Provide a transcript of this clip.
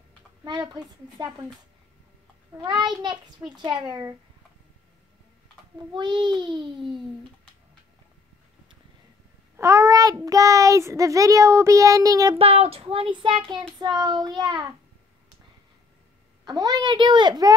Might have placed some saplings right next to each other. Whee! Alright, guys, the video will be ending in about 20 seconds, so yeah. I'm only going to do it very